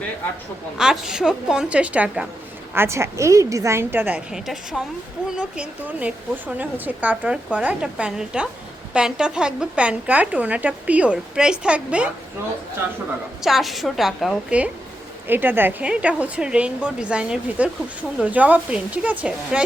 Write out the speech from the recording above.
850। 850 টাকা। আচ্ছা, এই ডিজাইনটা দেখেন, এটা সম্পূর্ণ কিন্তু নেক পোর্শনে হচ্ছে কাটওয়ার্ক করা। এটা প্যানেলটা, প্যান্টটা থাকবে প্যান কার্ড, ওনাটা পিওর। প্রাইস থাকবে মাত্র 400 টাকা। 400 টাকা। ওকে, এটা দেখেন, এটা হচ্ছে রেইনবো ডিজাইনের ভিতর খুব সুন্দর জবা প্রিন্ট, ঠিক আছে? প্রাইস।